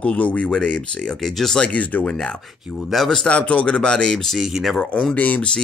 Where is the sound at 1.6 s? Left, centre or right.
Left.